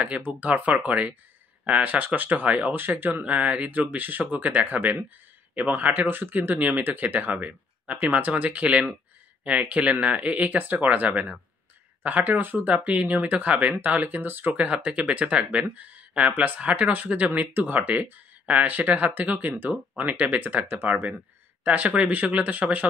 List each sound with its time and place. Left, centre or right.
0.2 s speech: right
3.2 s speech: right
14.5 s speech: right
19.7 s speech: centre
20.2 s speech: right